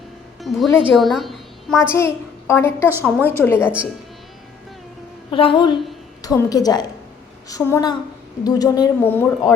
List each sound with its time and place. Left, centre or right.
0.4 s a woman's voice: centre
2.9 s a woman's voice: centre
3.2 s speech: centre
5.3 s a woman's voice: centre